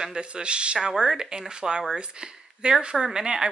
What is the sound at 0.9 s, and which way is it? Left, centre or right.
Speech, right.